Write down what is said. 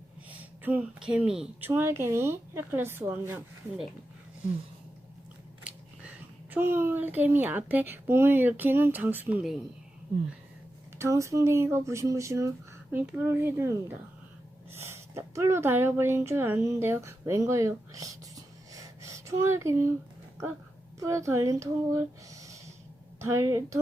개미, 총알개미, 헤라클레스 왕장. 네. 총알개미 앞에 몸을 일으키는 장수풍뎅이. 장수풍뎅이가 무시무시한 뿔을 휘두릅니다. 뿔로 날려버린 줄 아는데요. 웬걸요. 총알개미가 뿔에 달린 털을.